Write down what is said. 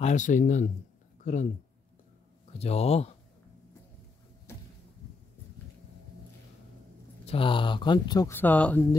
알 수 있는 그런, 그죠? 자, 관촉사.